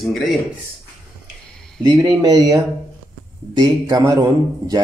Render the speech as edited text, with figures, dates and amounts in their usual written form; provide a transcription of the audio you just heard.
Ingredientes: libra y media de camarón ya